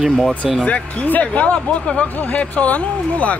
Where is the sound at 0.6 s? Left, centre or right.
Left.